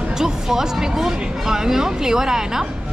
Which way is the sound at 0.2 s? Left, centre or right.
Centre.